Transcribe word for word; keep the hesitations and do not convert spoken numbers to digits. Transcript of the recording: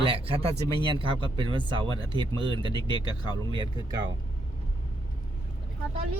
แหละคันถ้าจะไม่เงียนครับก็เป็นวันเสาร์วันอาทิตย์มื้ออื่นกับเด็กๆกับเขาโรงเรียนคือเก่า เขาตอน